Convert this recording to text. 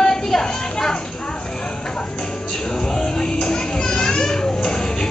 Tiga.